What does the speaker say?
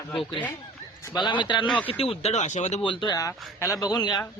बोकरे. बघा मित्रांनो, किती उद्धट भाषेमध्ये बोलतोय हा. ह्याला बघून घ्या.